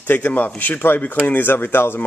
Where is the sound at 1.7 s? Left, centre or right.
Left.